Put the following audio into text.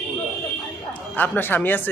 আপনার স্বামী আছে?